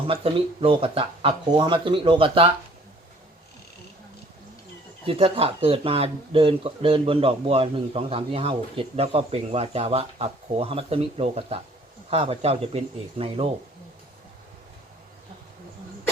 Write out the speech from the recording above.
มัสมิโลกตะอักโขหมัสมิโลกตะ สิทธัตถะเกิดมาเดินเดินบนดอกบัว1 2 3 4 5 6 7แล้วก็เปล่งวาจาว่าอักโขหมัสมิโลกตะข้าพเจ้าจะเป็นเอกในโลก